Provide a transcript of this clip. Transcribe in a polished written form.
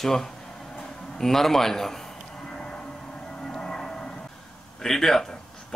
Все нормально. Ребята, в